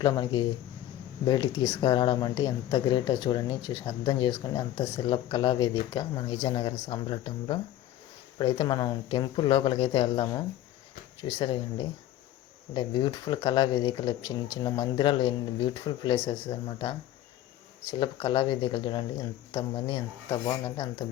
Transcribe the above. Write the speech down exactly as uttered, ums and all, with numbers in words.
మనకి బయటికి తీసుకురావడం అంటే ఎంత గ్రేటో చూడండి, చూసి అర్థం చేసుకుని అంత శిల్ప కళా వేదిక మన విజయనగర సామ్రాజ్యంలో. ఇప్పుడైతే మనం టెంపుల్ లోపలికైతే వెళ్దాము. చూసారు కండి, అంటే బ్యూటిఫుల్ కళా వేదికలు, చిన్న చిన్న మందిరాలు, ఎన్ని బ్యూటిఫుల్ ప్లేసెస్ అనమాట. శిల్ప కళా వేదికలు చూడండి ఎంతమంది, ఎంత బాగుందంటే అంత.